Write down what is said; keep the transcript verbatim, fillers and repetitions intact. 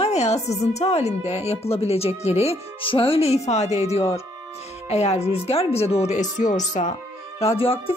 Veya sızıntı halinde yapılabilecekleri şöyle ifade ediyor. Eğer rüzgar bize doğru esiyorsa radyoaktif